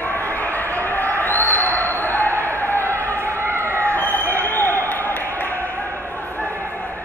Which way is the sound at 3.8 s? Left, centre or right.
Left.